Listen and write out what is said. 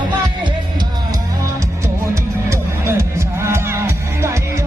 ไม่เห็นมา โจจริงจนเมื่อชาใจ